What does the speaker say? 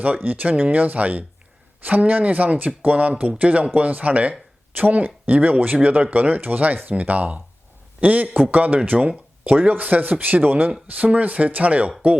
2006년 사이 3년 이상 집권한 독재 정권 사례 총 258건을 조사했습니다. 이 국가들 중 권력 세습 시도는 23차례였고